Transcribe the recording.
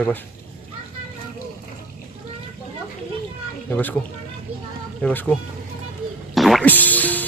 Bos. Ya bosku. Ya bosku.